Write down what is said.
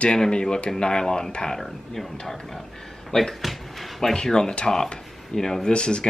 Denim-y looking nylon pattern. You know what I'm talking about. Like here on the top, you know, this is